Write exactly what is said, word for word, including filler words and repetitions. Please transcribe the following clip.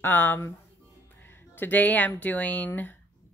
Um, today I'm doing